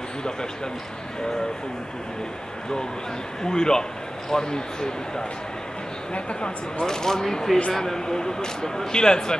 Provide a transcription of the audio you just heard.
Budapesten fogunk tudni dolgozni újra 30 év után. Mert a francia 30 éve nem dolgozott Budapesten?